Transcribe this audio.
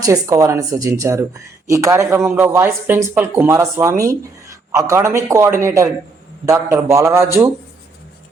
చేసుకోవాలని సూచించారు. ఈ కార్యక్రమంలో vice principal Kumaraswamy, academic coordinator doctor Balaraju.